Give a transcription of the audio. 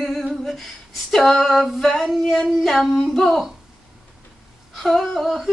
Stavanya Nambo. Oh.